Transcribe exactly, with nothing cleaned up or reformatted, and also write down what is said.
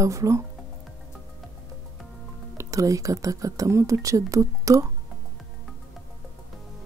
Pavuro turayikatakatamo uduce duto.